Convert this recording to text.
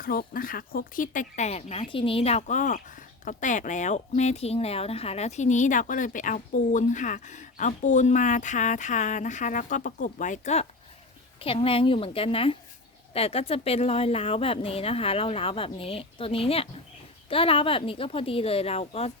ครกนะคะ ครกที่แตกๆนะ ทีนี้ดาวก็เขาแตกแล้วแม่ทิ้งแล้วนะคะ แล้วทีนี้ดาวก็เลยไปเอาปูนค่ะ เอาปูนมาทานะคะ แล้วก็ประกบไว้ก็ แข็งแรงอยู่เหมือนกันนะ แต่ก็จะเป็นรอยร้าวแบบนี้นะคะเราร้าวแบบนี้ ตัวนี้เนี่ย ก็ร้าวแบบนี้ก็พอดีเลยเราก็